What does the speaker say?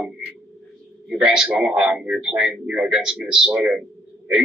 Nebraska Omaha, and we were playing, you know, against Minnesota.